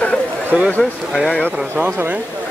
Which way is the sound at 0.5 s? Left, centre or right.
Right.